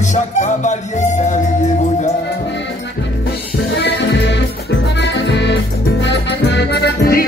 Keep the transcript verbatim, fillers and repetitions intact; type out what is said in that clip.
Chaque cavalier salué Bouddha.